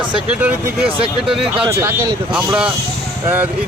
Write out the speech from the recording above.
Secretary থেকে সেক্রেটারির কাছে আমরা এই।